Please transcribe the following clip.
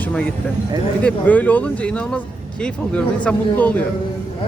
Hoşuma gitti. Bir de böyle olunca inanılmaz keyif alıyorum. İnsan mutlu oluyor.